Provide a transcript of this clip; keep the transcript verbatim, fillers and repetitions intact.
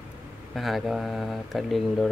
Có hai cái cái link.